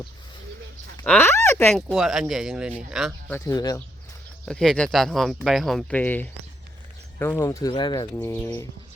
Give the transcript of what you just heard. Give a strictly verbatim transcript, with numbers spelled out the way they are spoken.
อ้าแตงกวาอันใหญ่จังเลยนี่อ่ะมาถือเร็ว โอเค จะจัดหอมใบหอมเปรย์ น้องโฮมถือไว้แบบนี้